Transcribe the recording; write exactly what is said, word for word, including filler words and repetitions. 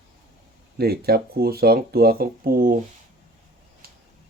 เลขจับคู่สองตัวของปู